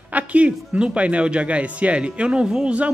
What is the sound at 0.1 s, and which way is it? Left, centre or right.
Speech, right.